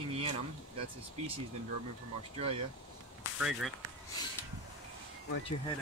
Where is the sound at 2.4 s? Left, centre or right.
Centre.